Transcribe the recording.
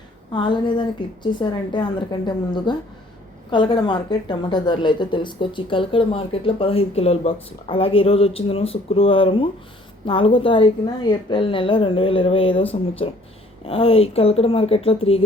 All అనే దాన్ని click చేశారంటే అందరికంటే ముందుగా కలకడ మార్కెట్ టమాటా ధరలు అయితే తెలుసుకోవచ్చు. ఈ కలకడ మార్కెట్లో 15 కిలోల బాక్సులు. అలాగే ఈరోజు వచ్చింది శుక్రవారము 4వ తారీఖున ఏప్రిల్ నెల 2025వ సంవత్సరం. ఈ కలకడ మార్కెట్లో 3.